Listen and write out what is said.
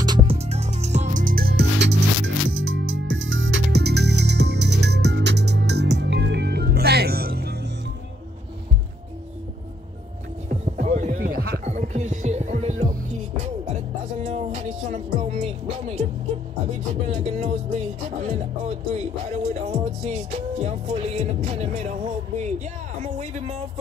Bang! Oh yeah. I don't keep shit on the low key. Got 1,000 little honeys tryna blow me. Blow me. I be dripping like a nosebleed. I'm in the 03, riding with the whole team. Yeah, I'm fully independent, made a whole beat. Yeah, I'm a wavy motherfucker.